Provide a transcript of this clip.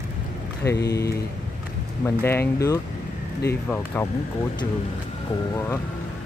Thì mình đang bước đi vào cổng của trường của.